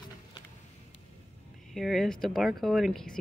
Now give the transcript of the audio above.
Here is the barcode in case you